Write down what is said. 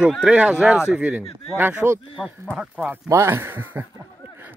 Jogo 3-0, Severino. Achou? 4/4. Mas...